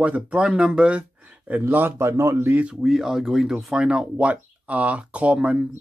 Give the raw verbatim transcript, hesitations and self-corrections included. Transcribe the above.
What's the prime numbers? And last but not least, we are going to find out what are common